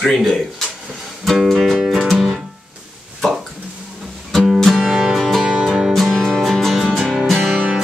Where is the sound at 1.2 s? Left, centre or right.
Centre.